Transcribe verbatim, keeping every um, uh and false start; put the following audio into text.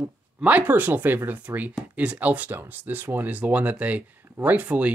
My personal favorite of the three is Elfstones. This one is the one that they rightfully